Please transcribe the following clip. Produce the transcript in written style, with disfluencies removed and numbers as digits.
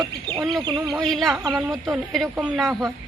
অন্য কোনো মহিলা আমার মতন এরকম না হয়।